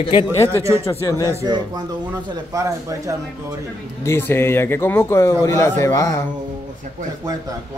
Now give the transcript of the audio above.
Que este chucho sí es necio. Que cuando uno se le para, se puede echar moco de gorila. Dice ella que con moco de gorila se baja. O se acuesta. Se acuesta.